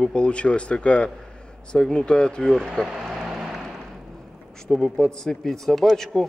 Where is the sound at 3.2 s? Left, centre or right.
Centre.